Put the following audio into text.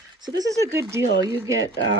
So this is a good deal. You get